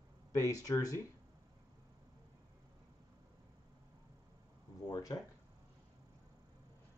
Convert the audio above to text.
Base jersey. Voracek.